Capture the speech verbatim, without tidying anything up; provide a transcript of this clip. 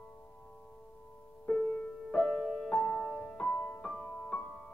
(no speech)